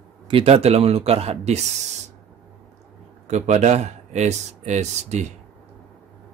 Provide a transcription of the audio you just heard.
Kita telah menukar hard disk kepada SSD.